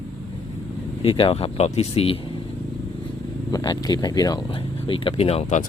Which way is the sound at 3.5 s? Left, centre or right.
Centre.